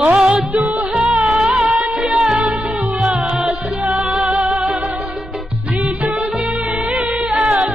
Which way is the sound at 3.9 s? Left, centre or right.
Centre.